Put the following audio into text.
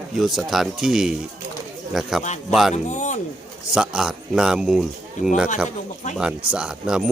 อยู่สถานที่นะครับ บ้านสะอาดนามูลนะครับ บ้านสะอาดนามูล